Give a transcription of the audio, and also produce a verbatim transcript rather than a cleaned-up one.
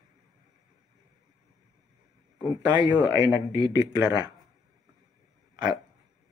Kung tayo ay nagdideklara.